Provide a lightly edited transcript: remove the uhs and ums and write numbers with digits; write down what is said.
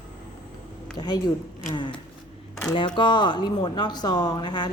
จะให้หยุด แล้วก็รีโมทนอกซองนะคะ